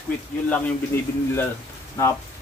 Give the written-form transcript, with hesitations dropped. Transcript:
Biskwit, yun lang yung binibili nila na.